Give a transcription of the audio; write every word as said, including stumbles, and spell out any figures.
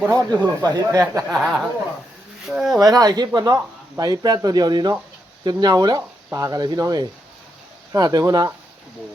บ่ทอดอยู่ไปแปด เออไว้ถ่ายคลิปกันเนาะไปแปดตัวเดียวนี่เนาะจนเหงาแล้วปลากันเลยพี่น้องเอ้ย ห้าแต่หัวหน้า